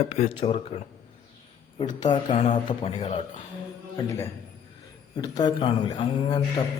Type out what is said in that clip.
പേച്ച് വർക്കാണ്. എടുത്താൽ കാണാത്ത പണികളാട്ടോ. കണ്ടില്ലേ? എടുത്താൽ കാണൂല അങ്ങനത്തെ.